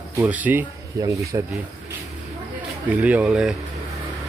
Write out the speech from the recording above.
Kursi yang bisa dipilih oleh.